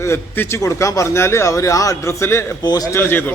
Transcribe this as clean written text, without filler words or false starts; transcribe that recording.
എത്തിച്ചു കൊടുക്കാൻ പറഞ്ഞാൽ അവർ ആ അഡ്രസ്സിൽ പോസ്റ്റൽ ചെയ്തു.